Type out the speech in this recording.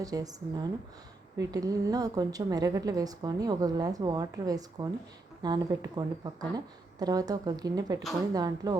చేస్తున్నాను. వీటిల్లో కొంచెం ఎర్రగడ్డలు వేసుకొని ఒక గ్లాస్ వాటర్ వేసుకొని నానబెట్టుకోండి పక్కన. తర్వాత ఒక గిన్నె పెట్టుకొని దాంట్లో.